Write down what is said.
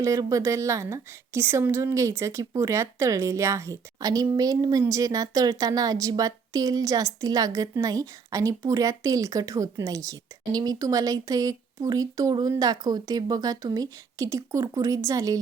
Colour बदलला ना की समजून घ्यायचं की पुऱ्या तळलेल्या आहेत. आणि मेन म्हणजे ना तळताना अजिबात तेल जास्ती लागत नाही आणि पुऱ्या तेलकट होत नाहीयेत. आणि मी तुम्हाला इथं एक पुरी तोडून दाखवते, बघा तुम्ही किती कुरकुरीत झालेली.